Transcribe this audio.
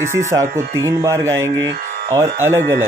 इसी सा को 3 बार गाएंगे और अलग अलग।